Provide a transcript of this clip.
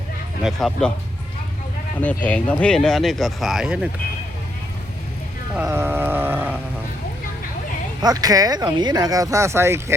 นะครับเนาะ อันนี้แผงตังเพศนะ อันนี้ก็ขายนะ ผักแคก็มีนะครับ ถ้าใส่แก